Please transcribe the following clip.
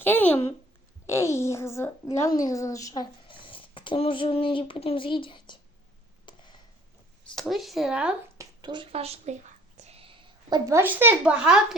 Я для них залишаю. К тому ж вони її потім з'їдять. Слизь равликів дуже важлива. От бачите, як багато.